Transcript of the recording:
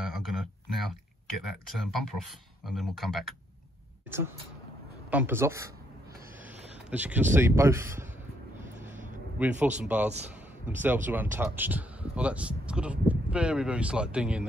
I'm going to now get that bumper off and then we'll come back. Bumper's off. As you can see, both reinforcement bars themselves are untouched. Oh, that's got a very, very slight ding in.